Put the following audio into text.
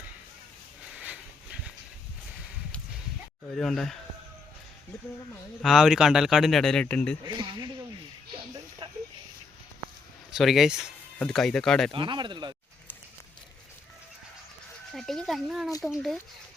ഒരു കൊണ്ട് ആ ഒരു കണ്ടൽക്കാടിന്റെ ഇടയിലിട്ടുണ്ട്. സോറി ഗൈസ്, അത് കൈതക്കാടായിരുന്നു. പട്ടിക്ക് കണ്ണ് കാണാത്തോണ്ട്.